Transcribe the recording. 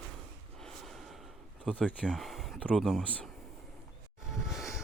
То таке, трудимось.